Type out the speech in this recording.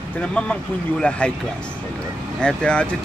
Ti ni maŋmaŋ pun nyɛ o la high class. Ti.